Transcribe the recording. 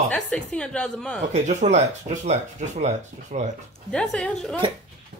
That's $1,600 a month. Okay, just relax. Just relax. Just relax. Just relax. That's $800. Okay.